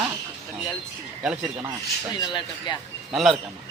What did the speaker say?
இழைச்சிருக்கேனா? நல்லா இருக்காப்லையா? நல்லா இருக்கேம்மா.